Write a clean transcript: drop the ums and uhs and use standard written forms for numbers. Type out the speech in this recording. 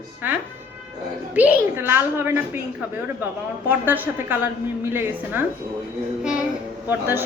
হ্যাঁ, পিঙ্ক। এটা লাল হবে না পিঙ্ক হবে? ওরে বাবা, আমার পর্দার সাথে কালার মিলে গেছে না? হ্যাঁ। পর্দার।